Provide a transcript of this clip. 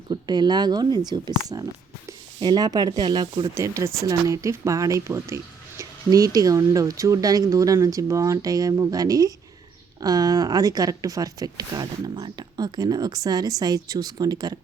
కుట్టు ఎలాగో నేను చూపిస్తాను. ఎలా పడితే అలా కుడితే డ్రెస్సులు అనేటివి పాడైపోతాయి, నీట్గా ఉండవు. చూడ్డానికి దూరం నుంచి బాగుంటాయి ఏమో కానీ అది కరెక్ట్ పర్ఫెక్ట్ కాదన్నమాట. ఓకేనా? ఒకసారి సైజ్ చూసుకోండి కరెక్ట్.